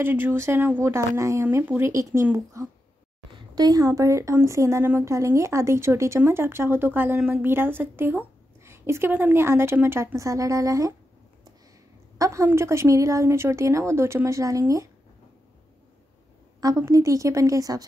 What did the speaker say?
जो जूस है ना वो डालना है हमें पूरे एक नींबू का। तो यहाँ पर हम सेंधा नमक डालेंगे आधी छोटी चम्मच, आप चाहो तो काला नमक भी डाल सकते हो। इसके बाद हमने आधा चम्मच चाट मसाला डाला है। अब हम जो कश्मीरी लाल मिर्च होती है ना वो 2 चम्मच डालेंगे। आप अपनी तीखेपन के हिसाब से।